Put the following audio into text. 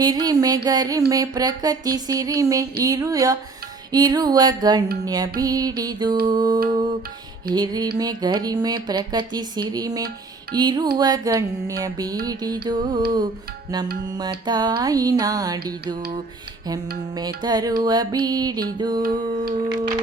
ಹಿರಿಮೆ ಗರಿಮೆ ಪ್ರಕೃತಿ ಸಿರಿಮೆ ಇರುವ ಗಣ್ಯ ಬೀಡಿದು. ಹಿರಿಮೆ ಗರಿಮೆ ಪ್ರಕೃತಿ ಸಿರಿಮೆ ಇರುವ ಗಣ್ಯ ಬೀಡಿದು. ನಮ್ಮ ತಾಯಿ ನಾಡಿದು, ಹೆಮ್ಮೆ ತರುವ ಬೀಡಿದು.